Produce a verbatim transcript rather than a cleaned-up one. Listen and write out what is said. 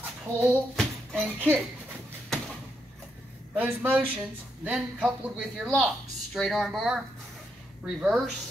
Pull and kick. Those motions then coupled with your locks. Straight arm bar, reverse.